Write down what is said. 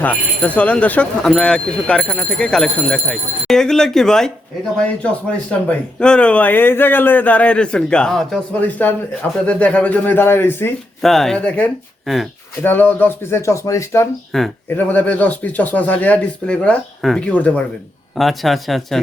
তা চলেন দর্শক, আমরা কিছু কারখানা থেকে কালেকশন দেখাই। এগুলো কি ভাই? এটা ভাই চশমার স্ট্যান্ড ভাই। ওরে ভাই, এই জায়গা লয়ে দাঁড়ায় রয়েছেন কা? হ্যাঁ, চশমার স্ট্যান্ড আপনাদের দেখানোর জন্য দাঁড়ায় রয়েছি। তাই? আপনারা দেখেন। হ্যাঁ। এটা হলো 10 পিসের চশমার স্ট্যান্ড। এটার মধ্যে আপনি 10 পিস চশমা সাজিয়ে ডিসপ্লে করা বিক্রি করতে পারবেন। আচ্ছা আচ্ছা আচ্ছা।